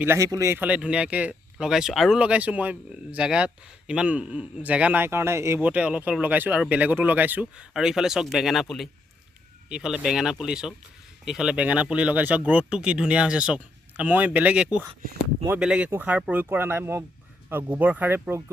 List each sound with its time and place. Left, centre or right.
0.2 s speech: right
0.7 s speech: centre
2.1 s speech: centre
5.0 s speech: right
5.5 s speech: right
7.5 s speech: centre
9.6 s speech: centre
15.9 s speech: right